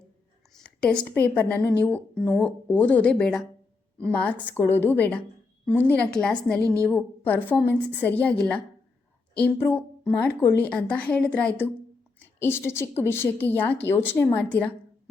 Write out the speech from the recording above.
Test ಪೇಪರ್ನನ್ನು ನೀವು ಓದೋದೇ ಬೇಡ, marks ಕೊಡೋದು ಬೇಡ. ಮುಂದಿನ ಕ್ಲಾಸ್ನಲ್ಲಿ ನೀವು ಪರ್ಫಾರ್ಮೆನ್ಸ್ ಸರಿಯಾಗಿಲ್ಲ, ಇಂಪ್ರೂವ್ ಮಾಡಿಕೊಳ್ಳಿ ಅಂತ ಹೇಳಿದ್ರಾಯ್ತು. ಇಷ್ಟು ಚಿಕ್ಕ ವಿಷಯಕ್ಕೆ ಯಾಕೆ ಯೋಚನೆ ಮಾಡ್ತೀರಾ?